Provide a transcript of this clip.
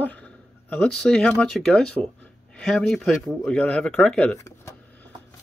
And let's see how much it goes for. How many people are going to have a crack at it?